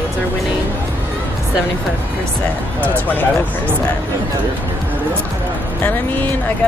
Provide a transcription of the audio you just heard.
Are winning 75% to 25%. And I mean, I got